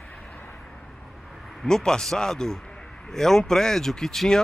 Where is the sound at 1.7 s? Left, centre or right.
Centre.